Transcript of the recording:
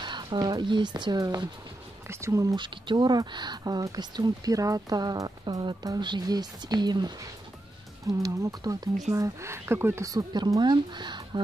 Есть костюмы мушкетера, костюм пирата, также есть и, ну, кто это, не знаю, какой-то супермен.